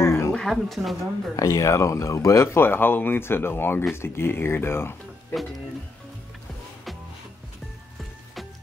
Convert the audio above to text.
What happened to November? Yeah, I don't know. But I feel like Halloween took the longest to get here, though. It did.